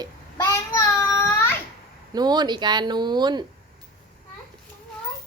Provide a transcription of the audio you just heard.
แบงค์ร้อย นู่นอีกอันนู้น ฮะแบงค์ร้อย